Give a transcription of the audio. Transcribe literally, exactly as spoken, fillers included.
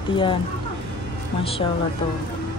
Tian. Masya Allah tuh.